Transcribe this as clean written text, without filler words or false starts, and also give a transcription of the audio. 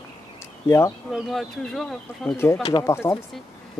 Léa? Bah, moi, toujours, franchement, Ok, toujours partante.